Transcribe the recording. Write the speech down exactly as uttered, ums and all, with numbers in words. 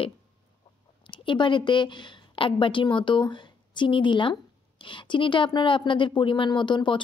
এবার এতে এক বাটির মতো চিনি দিলাম। চিনিটা আপনারা আপনাদের পরিমাণ মতন।